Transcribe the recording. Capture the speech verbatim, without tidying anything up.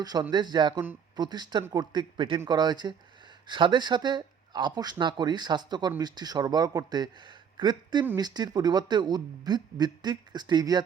সন্দেশ, যা এখন প্রতিষ্ঠান কর্তৃক পেটেন্ট করা হয়েছে। স্বাদের সাথে আপোষ না করেই স্বাস্থ্যকর মিষ্টি সরবরাহ করতে কৃত্রিম মিষ্টির পরিবর্তে উদ্ভিদ ভিত্তিক স্টেভিয়া।